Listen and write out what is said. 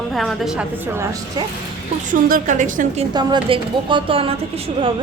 ভাই আমাদের সাথে চলে আসছে। খুব সুন্দর কালেকশন কিন্তু আমরা দেখব। কত আনা থেকে শুরু হবে?